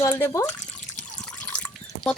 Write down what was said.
জল দেব।